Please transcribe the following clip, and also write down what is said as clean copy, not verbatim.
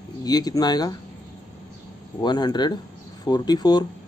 ये कितना आएगा? 144।